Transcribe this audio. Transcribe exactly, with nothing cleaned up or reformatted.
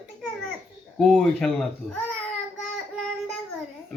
কই খেলনা তোর?